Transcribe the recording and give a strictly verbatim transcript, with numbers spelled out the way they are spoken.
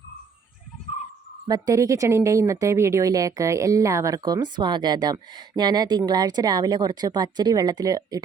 ബത്തേരി കിച്ചണിന്റെ ഇന്നത്തെ വീഡിയോയിലേക്ക് എല്ലാവർക്കും സ്വാഗതം. ഞാൻ തിങ്കളാഴ്ച രാവിലെ കുറച്ച് പച്ചരി വെള്ളത്തിൽ.